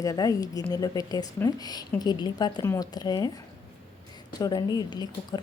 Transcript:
కదా, ఈ గిన్నెలో పెట్టేసుకుని ఇంక ఇడ్లీ పాత్ర మూతరే చూడండి, ఇడ్లీ కుక్కర్.